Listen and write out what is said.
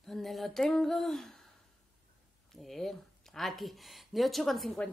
¿Dónde lo tengo? Aquí, de 8,50.